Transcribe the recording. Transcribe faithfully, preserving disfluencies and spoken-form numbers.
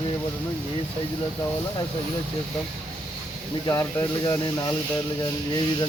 వేయబడును. ఏ సైజులో కావాలో ఆ సైజులో చేస్తాం. మీకు ఆరు టైర్లు కానీ, నాలుగు టైర్లు కానీ, ఏ విధంగా.